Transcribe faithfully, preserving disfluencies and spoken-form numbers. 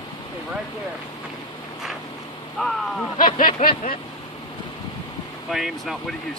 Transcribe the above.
Okay, right there. Ah! My aim's not what it used